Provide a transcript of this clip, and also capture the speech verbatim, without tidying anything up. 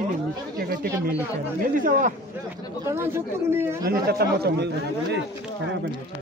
Teka teka meli. Meli sawa. Ani tata moto.